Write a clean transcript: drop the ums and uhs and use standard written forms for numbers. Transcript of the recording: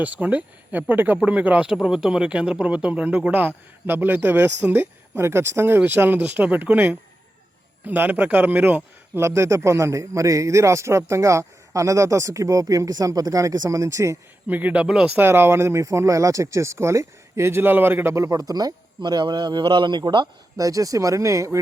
చేసుకోండి. ఎప్పటికప్పుడు మీకు రాష్ట్ర ప్రభుత్వం మరియు కేంద్ర ప్రభుత్వం రెండు కూడా డబ్బులు అయితే వేస్తుంది. మరి ఖచ్చితంగా ఈ విషయాలను దృష్టిలో పెట్టుకుని దాని ప్రకారం మీరు లబ్ధి అయితే పొందండి. మరి ఇది రాష్ట్ర వ్యాప్తంగా అన్నదాత సుఖీభవ పిఎం కిసాన్ పథకానికి సంబంధించి మీకు ఈ డబ్బులు వస్తాయా రావా అనేది మీ ఫోన్లో ఎలా చెక్ చేసుకోవాలి, ఏ జిల్లాల వారికి డబ్బులు పడుతున్నాయి, మరి వివరాలన్నీ కూడా దయచేసి మరిన్ని.